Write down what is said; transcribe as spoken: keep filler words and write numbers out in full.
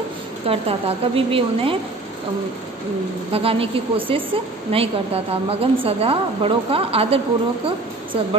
करता था, कभी भी उन्हें भगाने की कोशिश नहीं करता था। मगन सदा बड़ों का आदरपूर्वक।